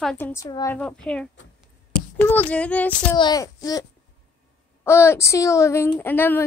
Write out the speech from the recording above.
I can survive up here. People do this, so like see living, and then.